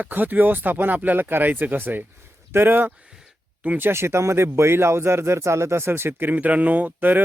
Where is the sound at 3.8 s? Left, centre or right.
Right.